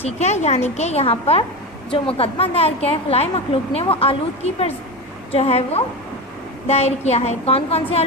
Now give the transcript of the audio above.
ठीक है, यानी कि यहाँ पर जो मुकदमा दायर किया है खलाई मखलूक ने, वो आलूदगी पर जो है वो दायर किया है। कौन कौन से?